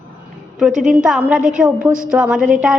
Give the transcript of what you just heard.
প্রতিদিন তো আমরা দেখে অভ্যস্ত, আমাদের এটা।